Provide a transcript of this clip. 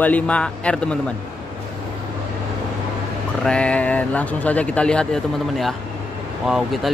25R teman-teman. Keren, langsung saja kita lihat ya teman-teman ya. Wow, kita